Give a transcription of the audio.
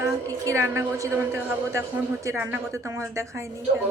কী কী রান্না করছি তোমাদের দেখাবো। তখন হচ্ছে রান্না করতে তোমাদের দেখাইনি।